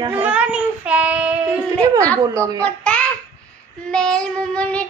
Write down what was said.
Good morning friend. कितनी बार बोलोगे? पता है मेरी मम्मा ने।